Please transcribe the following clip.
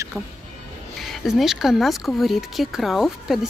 Знижка на сковорідки Крауф.